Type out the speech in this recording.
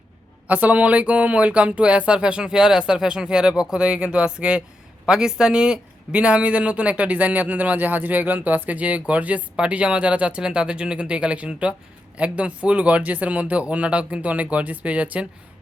আসসালামু আলাইকুম, welcome to SR fashion fair. SR fashion ফেয়ারের পক্ষ থেকে কিন্তু আজকে পাকিস্তানি বিনা হামিদের নতুন একটা ডিজাইন নিয়ে আপনাদের মাঝে হাজির হয়ে গেলাম। তো আজকে যে গর্জেস পার্টি জামা যারা চাচ্ছিলেন তাদের জন্য কিন্তু এই কালেকশনটা একদম ফুল গর্জেসের মধ্যে, ওড়নাটাও কিন্তু অনেক গর্জেস পেয়ে যাচ্ছেন।